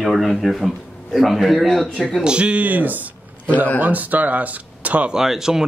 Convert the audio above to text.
Ordering here from here. Imperial chicken. Jeez. That one star, that's tough. All right, someone.